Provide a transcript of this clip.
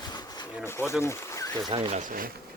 얘는 고정 대상이라서.